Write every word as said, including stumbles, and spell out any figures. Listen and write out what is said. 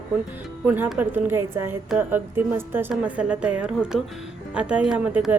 पुन्हा परतून घ्यायचा आहे. तर अगदी मस्त असा मसाला तयार होतो. आता यामध्ये गरम.